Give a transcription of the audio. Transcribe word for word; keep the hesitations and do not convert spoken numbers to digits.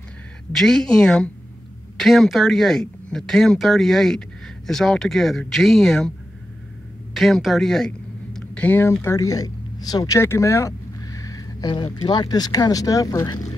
G M Tim thirty-eight. The Tim thirty-eight is all together. G M Tim thirty-eight. Tim thirty-eight. So check him out. And if you like this kind of stuff or